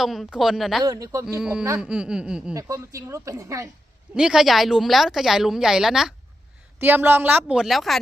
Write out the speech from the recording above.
คนนะ เออในความคิดผมนะ แต่ความจริงไม่รู้เป็นยังไง นี่ขยายหลุมแล้วขยายหลุมใหญ่แล้วนะ เตรียมรองรับหมดแล้วค่ะ